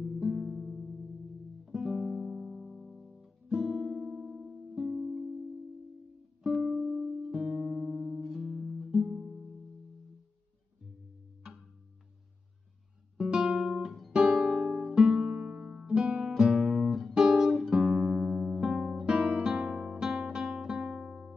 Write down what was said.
(no speech)